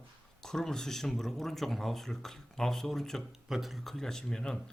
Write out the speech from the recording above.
크롬을 쓰시는 분은 오른쪽 마우스 오른쪽 버튼을 클릭하시면은.